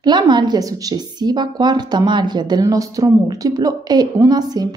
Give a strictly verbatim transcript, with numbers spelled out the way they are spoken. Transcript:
La maglia successiva, quarta maglia del nostro multiplo, è una semplice.